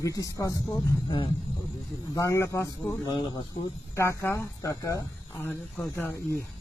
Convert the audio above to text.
British passport, হ্যাঁ, Bangla passport, Bangla passport, টাকা, টাকা আর কয়টা ইয়ে।